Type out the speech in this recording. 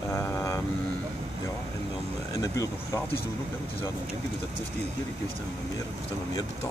Ja, en dat wil ik nog gratis doen ook, hè, want je zou dan denken, doe dat 16 keer, ik krijg dan wat meer, wordt dan wat meer betaald.